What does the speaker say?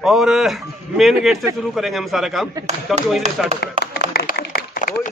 और main gate से शुरू करेंगे हम सारा काम, क्योंकि वहीं से स्टार्ट होता है।